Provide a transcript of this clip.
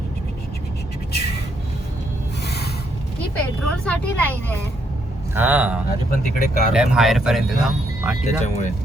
ही petrol साठी line आहे. हा. अरे पण तिकडे कार लय बाहेरपर्यंत थांब, पाठी जा. त्याच्यामुळे.